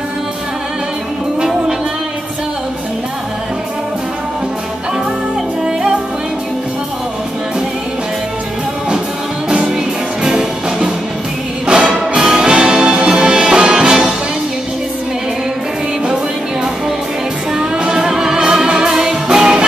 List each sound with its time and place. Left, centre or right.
1.4 s music: centre
10.2 s music: centre
17.6 s music: centre